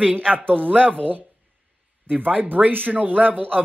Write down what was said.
At the level, the vibrational level of